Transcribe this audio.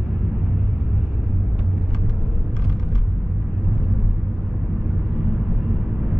(no speech)